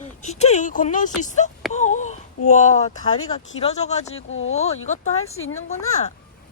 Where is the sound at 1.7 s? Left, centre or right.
Left.